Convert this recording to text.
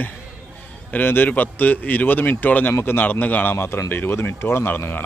ഇതൊരു 10-20 മിനിറ്റോളം നമുക്ക് നടന്ന് കാണാൻ മാത്രമുണ്ട്. 20 മിനിറ്റോളം നടന്ന് കാണാം.